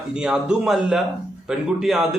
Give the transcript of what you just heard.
ഇനി അതുമല്ല, പെൺകുട്ടി അതിൽ